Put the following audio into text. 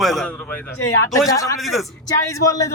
50 रुपयाचा. 200 संपले तिथंच. 40 बोलले.